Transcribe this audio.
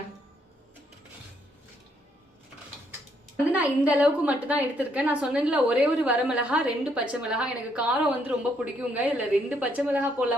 வந்து நான் இந்த அளவுக்கு மட்டும் தான் எடுத்திருக்கேன். நான் சொன்னேன்ல, ஒரே ஒரு வரமிளகா, 2 பச்சை மிளகா. எனக்கு காரம் வந்து ரொம்ப பிடிக்குங்க. இதுல 2 பச்சை மிளகா போடலாம்.